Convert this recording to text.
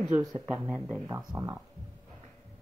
Dieu se permettre d'être dans son ombre.